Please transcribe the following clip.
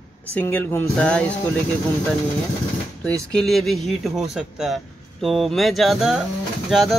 Single घूमता है, इसको लेके घूमता नहीं है, तो इसके लिए भी हीट हो सकता है। तो मैं ज़्यादा।